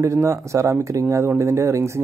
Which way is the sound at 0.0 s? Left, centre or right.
Right.